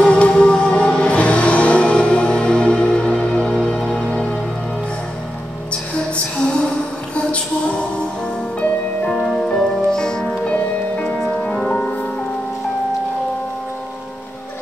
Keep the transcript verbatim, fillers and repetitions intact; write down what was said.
잘 살아줘.